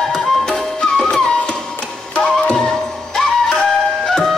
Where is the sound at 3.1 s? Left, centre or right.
Centre.